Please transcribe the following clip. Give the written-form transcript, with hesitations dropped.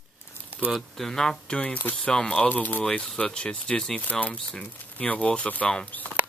But they're not doing it for some other Blu-rays such as Disney films and Universal films.